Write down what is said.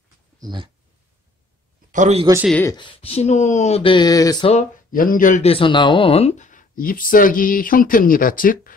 네. 바로 이것이 신호대에서 연결돼서 나온 잎사귀 형태입니다. 즉